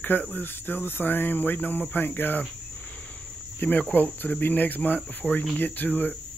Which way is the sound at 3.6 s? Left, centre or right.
Left.